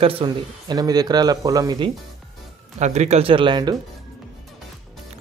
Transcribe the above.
ఉంది. 8 ఎకరాల పొలం ఇది, అగ్రికల్చర్ ల్యాండ్.